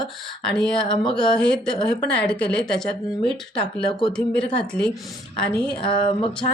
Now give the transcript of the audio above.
आणि मग हे पण ॲड केले, त्याच्यात मीठ टाकलं, कोथिंबीर घातली आणि मग छान.